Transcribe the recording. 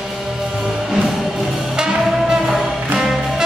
(no speech)